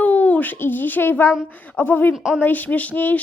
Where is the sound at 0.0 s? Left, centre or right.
Left.